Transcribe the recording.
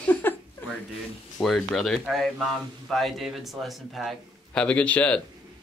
Word, dude. Word, brother. All right, Mom. Bye, David's lesson pack. Have a good shed.